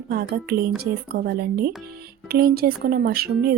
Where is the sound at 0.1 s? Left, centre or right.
Right.